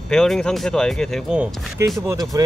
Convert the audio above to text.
베어링 상태도 알게 되고 스케이트보드.